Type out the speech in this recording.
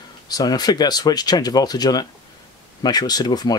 So I'm going to flick that switch, change the voltage on it, make sure it's suitable for my